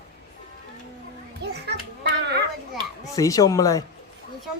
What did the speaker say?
สีชมอะไร สีชม